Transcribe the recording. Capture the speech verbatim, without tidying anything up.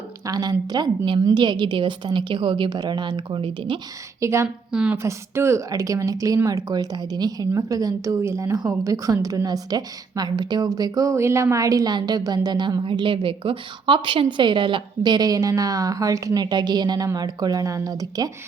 ಆನಂತರ ನೆಮ್ಮದಿಯಾಗಿ ದೇವಸ್ಥಾನಕ್ಕೆ ಹೋಗಿ ಬರೋಣ ಅಂದ್ಕೊಂಡಿದ್ದೀನಿ. ಈಗ ಫಸ್ಟು ಅಡುಗೆ ಮನೆ ಕ್ಲೀನ್ ಮಾಡ್ಕೊಳ್ತಾ ಇದ್ದೀನಿ. ಹೆಣ್ಮಕ್ಳಿಗಂತೂ ಎಲ್ಲಾನ ಹೋಗಬೇಕು ಅಂದ್ರೂ ಅಷ್ಟೇ ಮಾಡಿಬಿಟ್ಟೇ ಹೋಗಬೇಕು, ಇಲ್ಲ ಮಾಡಿಲ್ಲ ಅಂದರೆ ಬಂಧನ ಮಾಡಲೇಬೇಕು. ಆಪ್ಷನ್ಸೇ ಇರಲ್ಲ ಬೇರೆ ಏನಾನ ಆಲ್ಟರ್ನೇಟಾಗಿ ಏನಾನ ಮಾಡ್ಕೊಳ್ಳೋಣ ಅನ್ನೋದಕ್ಕೆ.